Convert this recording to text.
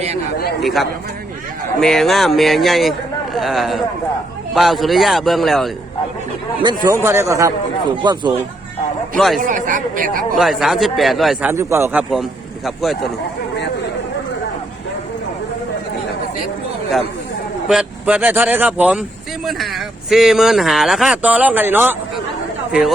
นี่ครับ แม่งามแม่ใหญ่ บ่าวสุริยาเบิ่งแล้ว แม่นสูงเท่าไหร่ก็ครับ สูงความสูง 138 139 ครับผม นี่ครับ ควายตัวนี้ ครับ เปิดได้เท่าไหร่ครับผม 45,000 ครับ 45,000 ราคาต่อรองกันนี่เนาะ ถือ